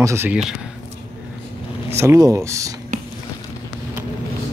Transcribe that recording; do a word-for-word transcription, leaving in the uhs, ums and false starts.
Vamos a seguir. Saludos.